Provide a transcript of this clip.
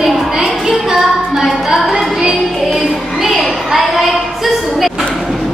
Thank you, Kak. My favorite drink is milk. I like susu.